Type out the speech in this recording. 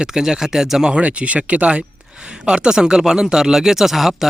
शेतकऱ्यांच्या खात्यात जमा होण्याची शक्यता आहे. अर्थसंकल्पानंतर लगेचच हा हप्ता.